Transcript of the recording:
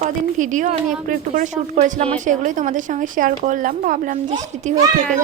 কদিন ভিডিও আমি একটু একটু করে শ্যুট করেছিলাম আর সেগুলোই তোমাদের সঙ্গে শেয়ার করলাম। ভাবলাম যে স্মৃতি হয়ে থেকে।